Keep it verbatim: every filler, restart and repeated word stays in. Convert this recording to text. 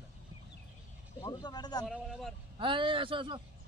আবার আবার। হ্যাঁ, আসো আসো।